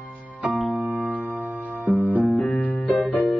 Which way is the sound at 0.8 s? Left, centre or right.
Right.